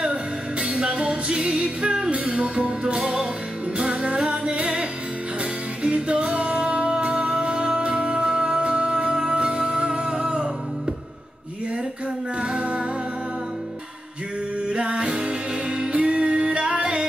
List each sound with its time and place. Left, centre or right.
0.0 s music: right
12.4 s music: right
14.7 s music: right